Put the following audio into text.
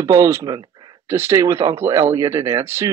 Bozeman to stay with Uncle Elliot and Aunt Susie.